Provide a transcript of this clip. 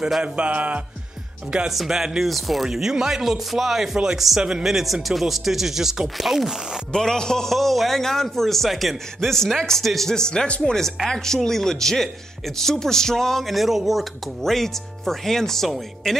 But I've got some bad news for you. You might look fly for like 7 minutes until those stitches just go poof. But oh, hang on for a second. This next stitch, this next one is actually legit. It's super strong and it'll work great for hand sewing. And